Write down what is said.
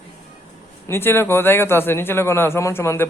নিচে লেখো, জায়গা তো আছে, নিচে লেখো না, সমান সমান।